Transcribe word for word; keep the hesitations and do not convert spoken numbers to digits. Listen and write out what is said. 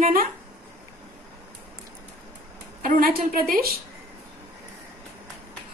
Arunachal Pradesh.